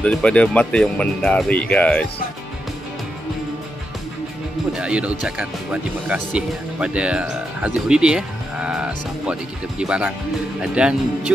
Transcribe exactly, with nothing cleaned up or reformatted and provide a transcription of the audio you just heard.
Daripada mata yang menarik, guys. Pun Ayu nak ucapkan ribuan terima kasih kepada Haziq Holiday eh, uh, support kita beli barang dan.